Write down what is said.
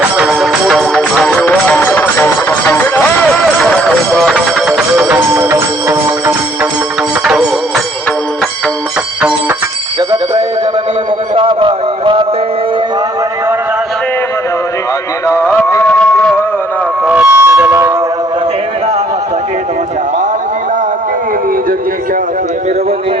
जगत्रय जननी मुक्ताबाई माते, आदिनाथ अनुग्रहनाथा बाळलीला केली जगी ख्याती मिरवली.